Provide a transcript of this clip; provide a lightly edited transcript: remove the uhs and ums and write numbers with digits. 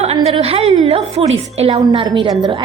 అందరూ hello foodies, ఎలా ఉన్నారు మీరందరూ?